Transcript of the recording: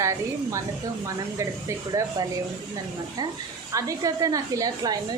మనతో మనం గడిపితే కూడా భలే ఉంటుందన్నమాట. అదే కాక నాకు ఇలా క్లైమేట్.